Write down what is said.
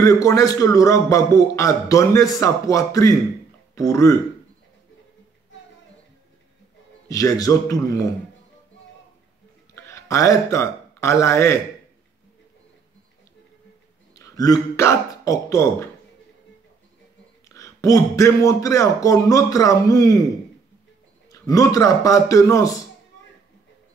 Reconnaissent que Laurent Gbagbo a donné sa poitrine pour eux. J'exhorte tout le monde à être à La Haye le 4 octobre pour démontrer encore notre amour, notre appartenance.